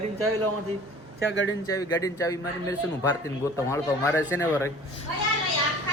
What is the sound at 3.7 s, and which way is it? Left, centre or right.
Speech, centre.